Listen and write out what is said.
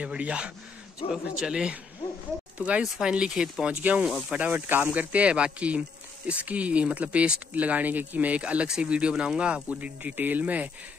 बढ़िया, चलो फिर चले। तो गाइस फाइनली खेत पहुंच गया हूँ, अब फटाफट काम करते हैं। बाकी इसकी मतलब पेस्ट लगाने की मैं एक अलग से वीडियो बनाऊंगा पूरी डिटेल में।